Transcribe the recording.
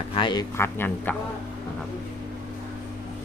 ค่ายเอ็กพัทงานเก่านะครับ